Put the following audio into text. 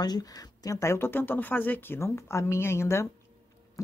Tentar. Eu tô tentando fazer aqui, não, a minha ainda.